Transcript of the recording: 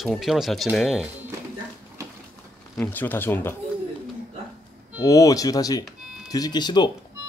정우 피아노 잘 치네. 응, 지우 다시 온다. 오, 지우 다시 뒤집기 시도.